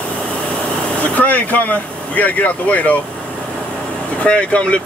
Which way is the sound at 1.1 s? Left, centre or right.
Left.